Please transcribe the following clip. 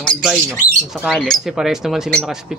Albino kung sakali, kasi parehas naman sila nakasplit.